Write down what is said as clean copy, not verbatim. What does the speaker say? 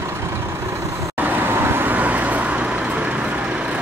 (no speech)